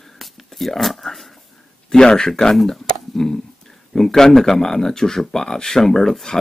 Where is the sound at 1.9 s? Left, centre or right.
Centre.